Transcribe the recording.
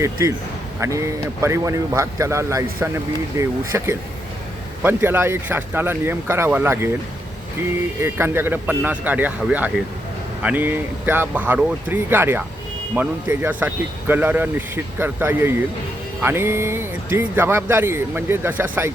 येतील आणि परिवहन विभाग त्याला लायसन बी देऊ शकेल. पण त्याला एक शासनाला नियम करावा लागेल की एखाद्याकडे 50 गाड्या हव्या आहेत आणि त्या भाडोत्री गाड्या म्हणून त्याच्यासाठी कलर निश्चित करता येईल आणि ती जबाबदारी म्हणजे जशा.